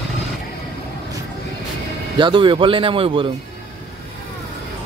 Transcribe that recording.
જા તું વેફર લઈને આમ ઉભો રહું.